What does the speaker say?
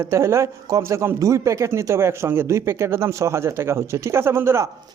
হলে কমসে কম 2 প্যাকেট নিতে হবে একসঙ্গে। 2 প্যাকেটের দাম 6000 টাকা হচ্ছে, ঠিক আছে বন্ধুরা।